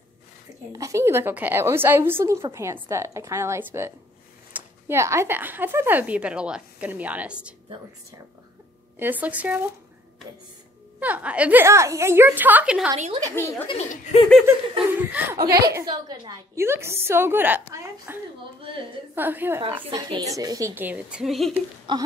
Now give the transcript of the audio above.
It's okay. I think you look okay. I was looking for pants that I kind of liked, but yeah, I thought that would be a better look, gonna be honest. That looks terrible. This looks terrible? This. No, you're talking, honey. Look at me. Look at me. Okay. You look so good, Maggie. You look so good. I actually love this. Okay, wait, let's see. He gave it to me.